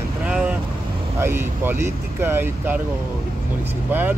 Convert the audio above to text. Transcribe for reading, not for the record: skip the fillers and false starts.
Entrada, hay política, hay cargo municipal.